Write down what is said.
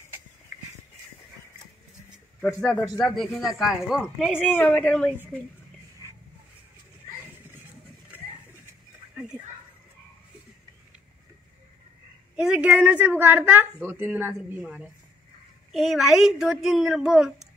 Doctor साहब, doctor साहब, देखेंगे का है वो? नहीं, सही है बेटा, मैं इसे कै दिनों से बुखार था? 2-3 दिन से बीमार है। ए भाई, 2-3 दिन वो।